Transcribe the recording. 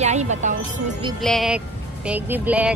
क्या ही बताऊँ, शूज़ भी ब्लैक, बैग भी ब्लैक।